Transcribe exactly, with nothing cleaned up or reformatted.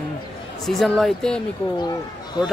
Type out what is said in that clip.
సీజన్లో అయితే మీకు హోటల్.